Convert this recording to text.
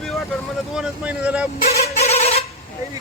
वाटलं मला 2च महिने झाले.